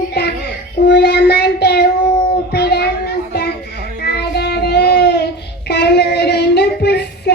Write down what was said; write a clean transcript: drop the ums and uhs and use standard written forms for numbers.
ఊరమంటే ఊపిరంట, ఆడరే కళ్ళు రెండు పుస్స.